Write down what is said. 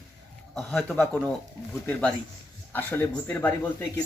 হয়তোবা কোনো ভূতের বাড়ি। আসলে ভূতের বাড়ি বলতে কি?